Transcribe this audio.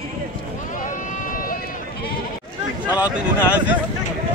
شحال عاطيني هنا عزيز؟